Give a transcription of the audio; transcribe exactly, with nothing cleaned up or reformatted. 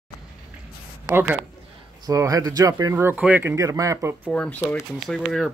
Okay, so I had to jump in real quick and get a map up for him so he can see where the